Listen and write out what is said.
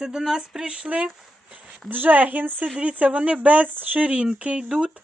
До нас прийшли джегінси, дивіться, вони без ширинки йдуть.